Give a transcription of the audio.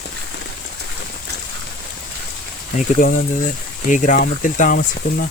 എനിക്ക് തോന്നുന്നത് ഈ ഗ്രാമത്തിൽ താമസിക്കുന്ന